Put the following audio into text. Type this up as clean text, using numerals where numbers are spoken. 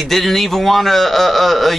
Didn't even want a